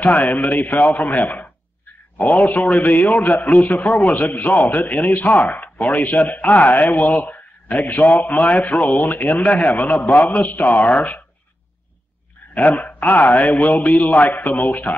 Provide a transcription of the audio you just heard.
Time that he fell from heaven. Also reveals that Lucifer was exalted in his heart, for he said, I will exalt my throne into heaven above the stars, and I will be like the Most High.